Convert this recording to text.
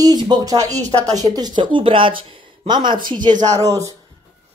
Idź, bo trzeba iść, tata sie tyż chce ubrać, mama przidzie zaroz.